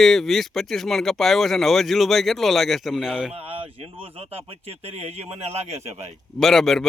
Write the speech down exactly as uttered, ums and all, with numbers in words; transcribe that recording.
વીસ પચીસ મણ કપા આવ્યો છે ને હવે જીલુભાઈ કેટલો લાગે છે તમને હવે? આમાં આ ઝીંડવું જોતા પચીસ તરી હજી મને લાગે છે ભાઈ. બરાબર.